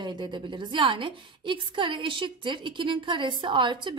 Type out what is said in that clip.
Elde edebiliriz. Yani x kare eşittir 2'nin karesi artı